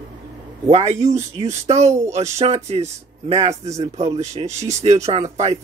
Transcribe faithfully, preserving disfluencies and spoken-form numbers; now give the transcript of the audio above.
Why you you stole Ashanti's masters in publishing? She's still trying to fight.